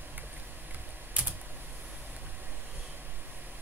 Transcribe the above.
(no speech)